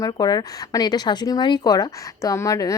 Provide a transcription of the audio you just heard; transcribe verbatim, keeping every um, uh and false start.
করার, মানে এটা শাশুড়ি মারই করা। তো আমার।